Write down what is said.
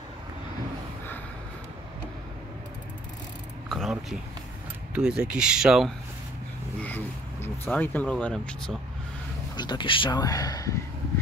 Kolorki. Tu jest jakiś strzał. Rzucali tym rowerem, czy co? Może takie strzały.